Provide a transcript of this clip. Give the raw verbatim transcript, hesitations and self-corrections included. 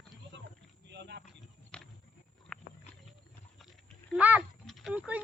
মাছ তুমি।